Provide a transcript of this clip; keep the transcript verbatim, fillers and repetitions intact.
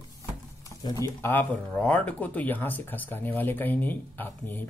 क्योंकि आप रॉड को तो यहां से खसकाने वाले कहीं नहीं, आप यहीं।